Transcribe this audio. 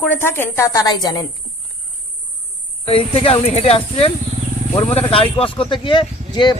করে থাকেন তা তারাই জানেন। এই থেকে উনি হেঁটে আসছিলেন, ওর মধ্যে একটা গাড়ি ক্রস করতে গিয়ে যে